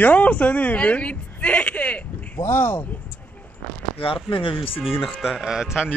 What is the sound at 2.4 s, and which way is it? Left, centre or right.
Speech, left.